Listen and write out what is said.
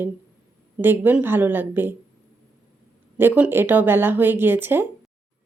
দেখবেন ভালো লাগবে। দেখুন, এটাও বেলা হয়ে গিয়েছে।